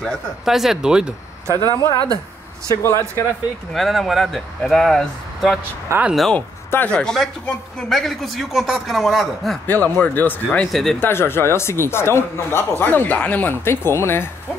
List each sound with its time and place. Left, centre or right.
0.0 s speech: centre
1.7 s speech: left
3.7 s speech: centre
5.9 s speech: right
6.9 s speech: centre
9.7 s speech: left
10.7 s speech: centre
11.0 s speech: left